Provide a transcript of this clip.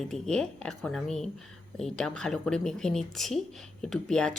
এদিকে এখন আমি এইটা ভালো করে মেখে নিচ্ছি, একটু পেঁয়াজ।